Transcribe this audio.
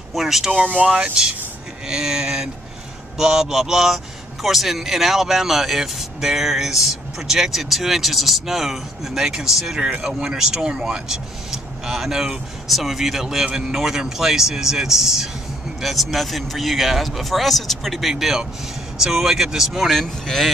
Winter storm watch and blah, blah, blah. Of course, in Alabama, if there is projected 2 inches of snow, then they consider it a winter storm watch. I know some of you that live in northern places, that's nothing for you guys, but for us, it's a pretty big deal. So we wake up this morning.